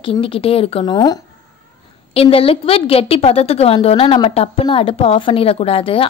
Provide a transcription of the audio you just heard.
கிண்டிக்கிட்டே இருக்கணும். இந்த லிக்விட் கெட்டி பதத்துக்கு வந்தோன்னே நம்ம டப்புன்னு அடுப்பை ஆஃப் பண்ணிடக்கூடாது.